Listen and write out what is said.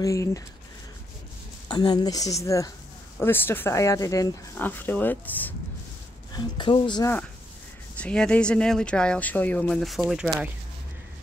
Green. And then this is the other stuff that I added in afterwards. How cool is that? So yeah, these are nearly dry. I'll show you them when they're fully dry.